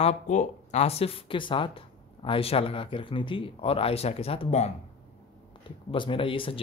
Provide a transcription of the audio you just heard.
आपको आसिफ के साथ आयशा लगा के रखनी थी और आयशा के साथ बॉम्ब, ठीक, बस मेरा ये सजेशन।